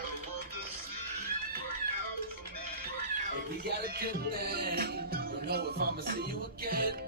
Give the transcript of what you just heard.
We got a good thing. Don't know if I'ma see you again.